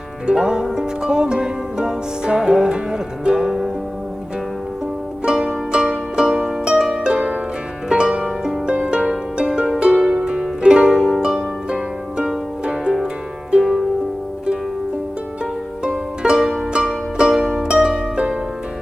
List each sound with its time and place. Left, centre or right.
0.3 s music: centre
5.2 s music: centre
7.9 s harp: centre
10.0 s music: centre
10.6 s harp: centre
13.6 s music: centre
15.8 s music: centre
16.4 s music: centre
16.7 s music: centre